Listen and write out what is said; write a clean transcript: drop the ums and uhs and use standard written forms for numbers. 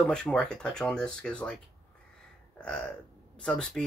So much more I could touch on this because, like, Subspeed